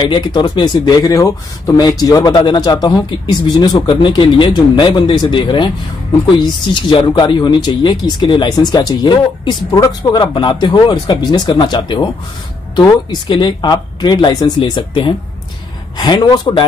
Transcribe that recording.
Idea के तौर पे इसे देख रहे हो तो मैं एक चीज और बता देना चाहता हूं कि इस बिजनेस को करने के लिए जो नए बंदे इसे देख रहे हैं उनको इस चीज की जानकारी होनी चाहिए कि इसके लिए लाइसेंस क्या चाहिए। तो इस प्रोडक्ट्स को अगर आप बनाते हो और इसका बिजनेस करना चाहते हो तो इसके लिए आप ट्रेड लाइसेंस ले सकते हैं। हैंड वॉश को।